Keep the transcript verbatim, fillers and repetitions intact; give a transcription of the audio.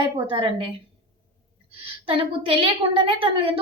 అయిపోతారండి. తనకు తెలియకుండానే తను ఎందుకు.